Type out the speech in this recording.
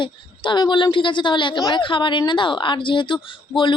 তো আমি বললাম ঠিক আছে তাহলে একেবারে খাবার এনে দাও। আর যেহেতু গোলু।